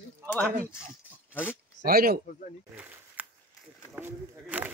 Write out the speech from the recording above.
अब होइन।